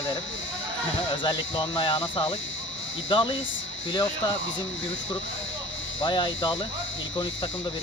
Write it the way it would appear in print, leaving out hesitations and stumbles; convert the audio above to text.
Ederim. Özellikle onun ayağına sağlık. İddialıyız. Playoff'ta bizim gümüş grup bayağı iddialı. İlk 12 takım da.